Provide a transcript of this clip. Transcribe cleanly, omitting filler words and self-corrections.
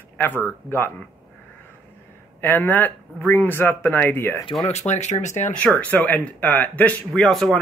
ever gotten. And that brings up an idea. Do you want to explain Extremistan? Sure. So, and this, we also want